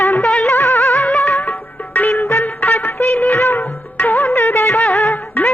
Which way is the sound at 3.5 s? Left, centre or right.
Left.